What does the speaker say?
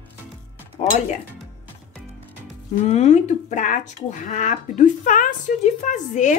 Olha, muito prático, rápido e fácil de fazer.